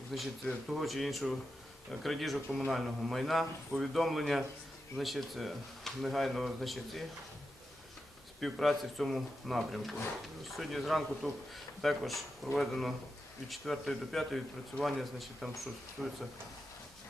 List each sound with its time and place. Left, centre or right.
0.1 s a man's voice: centre
8.4 s a man's voice: centre